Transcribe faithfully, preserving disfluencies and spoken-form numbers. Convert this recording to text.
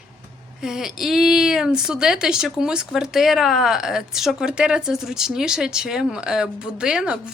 Е, І судити, що комусь квартира, е, що квартира це зручніше, чим е, будинок.